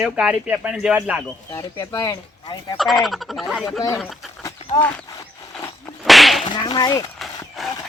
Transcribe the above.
એવું કારી પેપણ જેવા જ લાગો. તારી પેપણ. તારી પેપણ. તારી પેપણ. ના મારે.